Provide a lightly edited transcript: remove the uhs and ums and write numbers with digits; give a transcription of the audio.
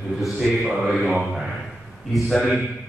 which has stayed for a very long time. He studied.